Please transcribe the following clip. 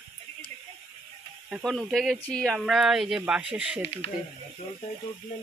এখন উঠে গেছি আমরা এই যে বাঁশের সেতুতে।